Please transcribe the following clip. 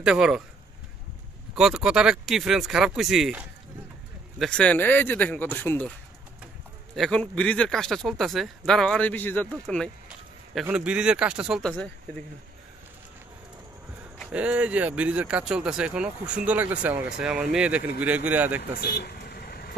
পারো। কথাটা কি ফ্রেন্ডস খারাপ কইছি? দেখছেন, এই যে দেখেন কত সুন্দর। এখন ব্রিজের কাজটা চলতেছে। দাঁড়াও, আর বেশি যাওয়ার দরকার নাই, এখনো ব্রিজের কাজটা চলতেছে। এদিকে এই যে ব্রিজের কাজ চলতেছে এখনো, খুব সুন্দর লাগতেছে আমার কাছে। আমার মেয়ে দেখেন ঘুরে ঘুরে দেখতেছে।